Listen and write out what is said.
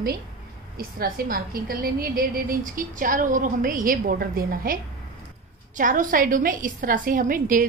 हमें इस तरह से मार्किंग कर लेनी है 1.5-1.5 इंच की। चारों ओर हमें ये बॉर्डर देना है, चारों साइडों में इस तरह से हमें 1.5